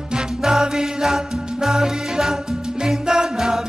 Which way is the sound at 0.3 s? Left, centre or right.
Centre.